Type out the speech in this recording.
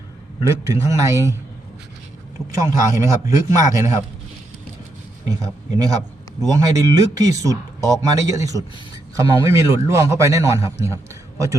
ลึกถึงข้างใน ทุกช่องทางเห็นไหมครับ ลึกมากเลยนะครับ นี่ครับเห็นไหมครับล้วงให้ได้ลึกที่สุดออกมาได้เยอะที่สุดเขม่าไม่มีหลุดร่วงเข้าไปแน่นอนครับนี่ครับเพราะจุด